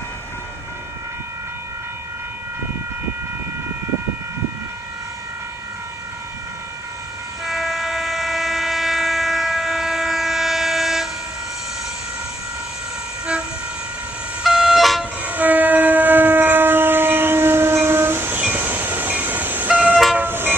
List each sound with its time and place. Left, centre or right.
7.4 s train: centre
14.4 s vehicle: centre
15.2 s train: right
18.4 s train: right
20.2 s vehicle: right